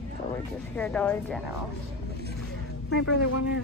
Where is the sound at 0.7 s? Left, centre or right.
Centre.